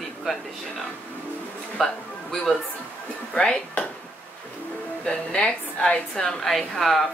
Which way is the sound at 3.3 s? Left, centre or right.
Centre.